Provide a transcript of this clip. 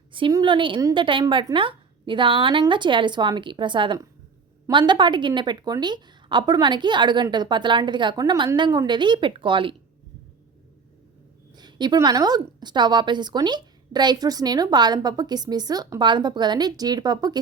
సిమ్లోనే ఎంత టైం పట్టినా నిదానంగా చేయాలి స్వామికి ప్రసాదం. మందపాటి గిన్నె పెట్టుకోండి, అప్పుడు మనకి అడుగంటదు. పతలాంటిది కాకుండా మందంగా ఉండేది పెట్టుకోవాలి. ఇప్పుడు మనము స్టవ్ ఆపేసేసుకొని డ్రై ఫ్రూట్స్ నేను బాదం పప్పు, కిస్మిస్, బాదం పప్పు కదండి, జీడిపప్పు.